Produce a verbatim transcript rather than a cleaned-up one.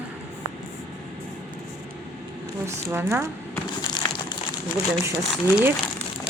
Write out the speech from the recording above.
Ось вона. Будемо зараз її.